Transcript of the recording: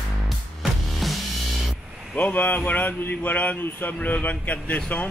Bon ben voilà, nous y voilà, nous sommes le 24 décembre.